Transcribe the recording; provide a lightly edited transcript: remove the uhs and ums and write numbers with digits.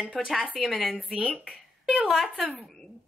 And potassium and zinc. Lots of